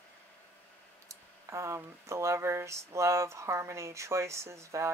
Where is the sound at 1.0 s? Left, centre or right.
Right.